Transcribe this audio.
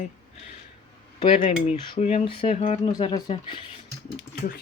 Перемішуємо все гарно. Зараз я трохи.